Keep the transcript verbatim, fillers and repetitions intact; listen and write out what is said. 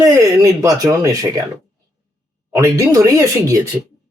নির্বাচন এসে গেল, অনেকদিন ধরেই এসে গিয়েছে।